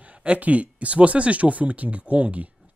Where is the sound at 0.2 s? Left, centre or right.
Right.